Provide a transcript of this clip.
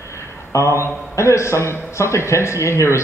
And there's something fancy in here as